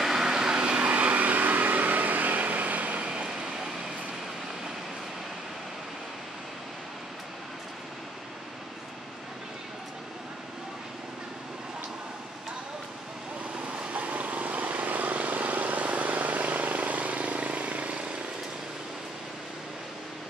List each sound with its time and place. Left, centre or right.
0.0 s vehicle: centre
0.3 s vehicle: right
0.7 s vehicle: right
3.1 s a sound: right
13.9 s vehicle: right